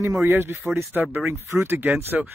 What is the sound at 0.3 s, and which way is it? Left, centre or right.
Speech, right.